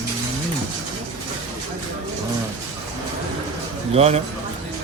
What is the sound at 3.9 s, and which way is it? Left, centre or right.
Speech, centre.